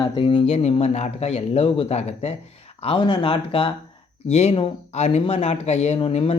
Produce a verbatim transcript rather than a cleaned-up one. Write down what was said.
ಆತನಿಗೆ ನಿಮ್ಮ ನಾಟಕ ಎಲ್ಲವೂ ಗೊತ್ತಾಗುತ್ತೆ. ಅವನ ನಾಟಕ ಏನು, ಆ ನಿಮ್ಮ ನಾಟಕ ಏನು, ನಿಮ್ಮ.